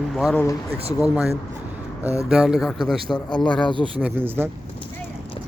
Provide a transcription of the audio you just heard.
Var olun, eksik olmayın. Değerli arkadaşlar, Allah razı olsun hepinizden.